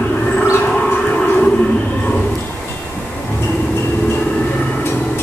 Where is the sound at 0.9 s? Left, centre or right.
Left.